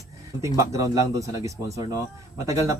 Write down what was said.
Kunting background lang doon sa nag-sponsor, no. Matagal na.